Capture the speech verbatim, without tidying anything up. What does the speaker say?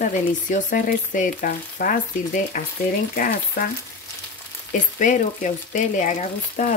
Esta deliciosa receta fácil de hacer en casa. Espero que a usted le haya gustado.